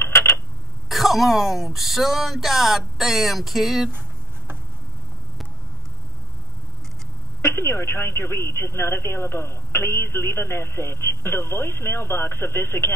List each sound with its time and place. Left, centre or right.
0.0 s a sound: left
0.8 s speech: centre
7.4 s speech: left